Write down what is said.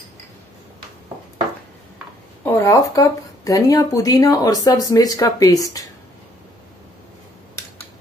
और half cup धनिया, पुदीना और सब्ज मिर्च का पेस्ट।